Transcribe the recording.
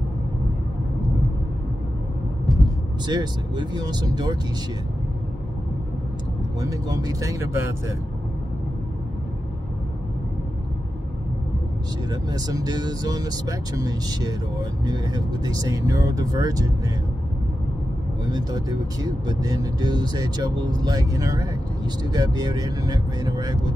Seriously, what if you on some dorky shit? Women gonna be thinking about that. Shit, I met some dudes on the spectrum and shit, or what they say, neurodivergent now. Women thought they were cute, but then the dudes had trouble, like, interacting. You still gotta be able to interact with